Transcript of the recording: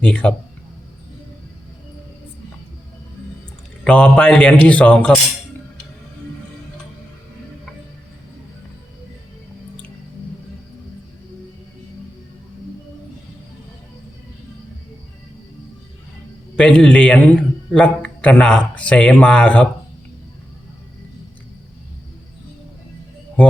นี่ครับ ต่อไปเหรียญที่สองครับ เป็นเหรียญลักษณะเสมาครับ หั